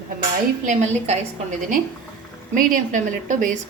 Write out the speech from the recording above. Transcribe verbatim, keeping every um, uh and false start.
High ಫ್ಲೇಮಲ್ಲಿ ಕಾಯಿಸ್ಕೊಂಡಿದ್ದೀನಿ. Medium ಫ್ಲೇಮಲ್ಲಿಟ್ಟು ಬೇಯಿಸ್ಕೊಂಡು.